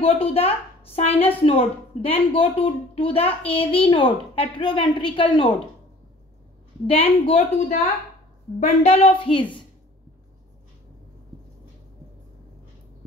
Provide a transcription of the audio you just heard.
Go to the sinus node, then go to the AV node, atrioventricular node, then go to the bundle of His.